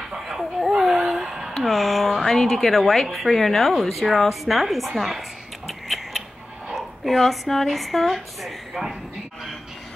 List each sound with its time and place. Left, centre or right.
0.1 s a sound: centre
3.1 s a woman's voice: centre
5.7 s tick-tock: centre
6.7 s speech: centre